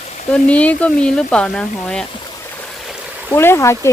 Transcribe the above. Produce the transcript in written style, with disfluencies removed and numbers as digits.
ตัวนี้ก็มีหรือเปล่านะหอยอ่ะ กูเลยหาเก่ง